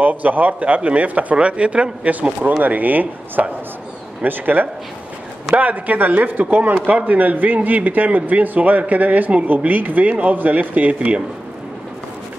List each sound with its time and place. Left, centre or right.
0.0 s a man's voice: right